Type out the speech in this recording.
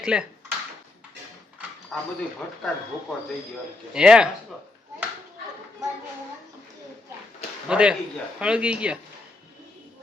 લે. આ બધું ભટકાને ભૂકો થઈ ગયો એમ કે. હે, બધે હળગી ગયા.